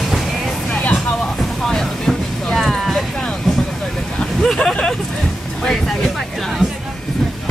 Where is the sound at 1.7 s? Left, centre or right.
Centre.